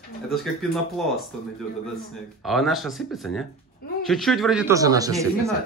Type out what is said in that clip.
Это ж как пенопласт он идет, этот снег. А наша сыпется, не? Ну, чуть-чуть вроде тоже наша сыпется.